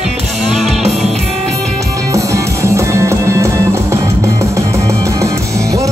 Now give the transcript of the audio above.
(no speech)